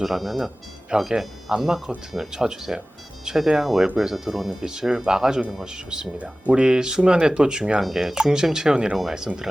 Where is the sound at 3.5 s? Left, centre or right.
Centre.